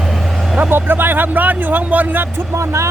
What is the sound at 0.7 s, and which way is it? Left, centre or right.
Speech, right.